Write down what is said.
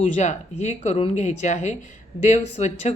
पूजा ही करून घ्यायची आहे. देव स्वच्छ.